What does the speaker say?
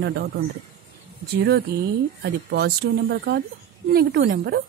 Doubt ఉంటుంది. జీరోకి అది పాజిటివ్ నెంబర్ కాదు, నెగిటివ్ నెంబరు.